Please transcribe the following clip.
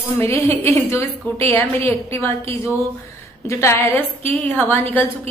मेरी जो स्कूटी है, मेरी एक्टिवा की जो टायर है उसकी हवा निकल चुकी।